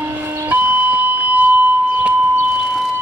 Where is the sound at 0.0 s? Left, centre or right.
Right.